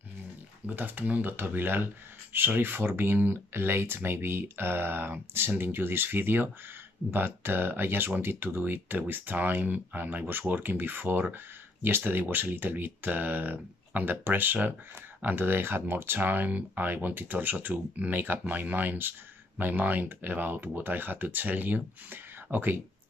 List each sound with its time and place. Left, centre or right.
0.7 s speech: right